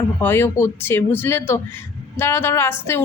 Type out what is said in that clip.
ভয়ও করছে, বুঝলে তো। দাঁড়া দাঁড়া, আসতে।